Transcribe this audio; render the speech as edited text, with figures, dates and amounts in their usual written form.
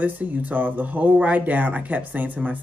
To Utah, the whole ride down, I kept saying to myself,